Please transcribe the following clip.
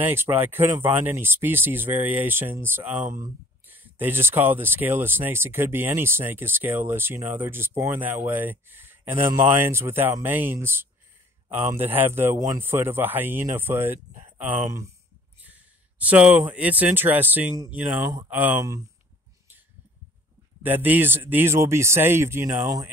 Snakes, but I couldn't find any species variations. They just call it the scaleless snakes. It could be any snake is scaleless, you know, they're just born that way. And then lions without manes, that have the 1 foot of a hyena foot. So it's interesting, you know, that these will be saved, you know.